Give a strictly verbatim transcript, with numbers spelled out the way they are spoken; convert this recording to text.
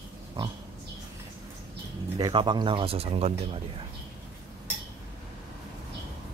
어? 내 가방 나가서 산 건데 말이야.